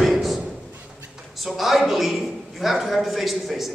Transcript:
So I believe you have to have the face-to-face.